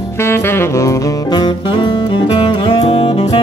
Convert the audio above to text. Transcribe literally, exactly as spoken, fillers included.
(no speech)